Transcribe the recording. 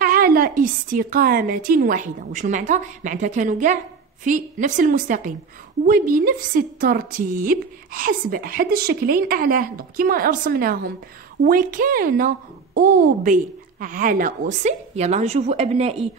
على استقامة واحدة. وشنو معناتها؟ معناتها كانوا كاع في نفس المستقيم وبنفس الترتيب حسب أحد الشكلين أعلاه، donc كما رسمناهم. وكان OB على OC، يلا نشوفوا أبنائي.